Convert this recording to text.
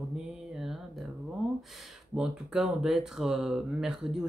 Hein, d'avant. Bon, en tout cas, on doit être mercredi ou